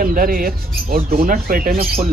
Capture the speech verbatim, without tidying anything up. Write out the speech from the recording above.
अंदर है ये और डोनट पैटर्न है फुल।